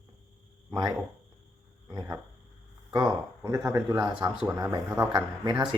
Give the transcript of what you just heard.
ไม้อบ นะครับ ก็ผมจะทำเป็นจุฬา3ส่วนนะแบ่งเท่าๆกันนะเมตร50